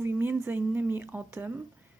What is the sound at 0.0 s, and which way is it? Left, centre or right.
A woman's voice, right.